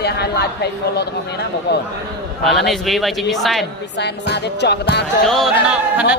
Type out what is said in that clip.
ហើយ like page follow ទាំងអស់គ្នាណាបងប្អូន។ បាទ ឥឡូវនេះស្វីវាយចេញពីសែន ពីសែនភាសាទៀតចោះកដា ចូលទៅណផនិត។